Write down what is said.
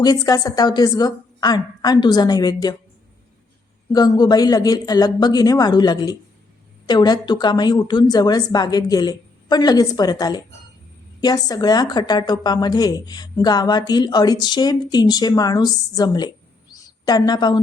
उगीच का सतावतेस ग? आण आण तुझा नैवेद्य. गंगूबाई लगबगीने वाढू लागली. तेवढ्यात तुकामाई उठून जवळच बागेत गेले, पण लगेच परत आले. या सगळ्या खटाटोपामध्ये गावातील 250-300 माणूस जमले. त्यांना पाहून.